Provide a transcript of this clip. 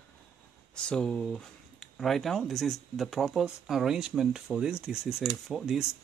So right now this is the proper arrangement for this. This is these.